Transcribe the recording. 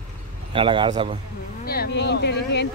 Era la garza, pues. Bien inteligente.